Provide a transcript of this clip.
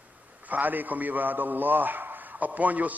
فَعَلَيْكُمْ عِبَادَ اللَّهِ, upon your.